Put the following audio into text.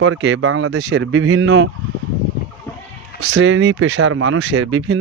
সম্পর্কে বাংলাদেশের বিভিন্ন শ্রেণী পেশার মানুষের বিভিন্ন।